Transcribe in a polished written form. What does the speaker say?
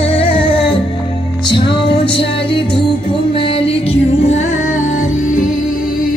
छाँव छैली धूप मैली क्यों है?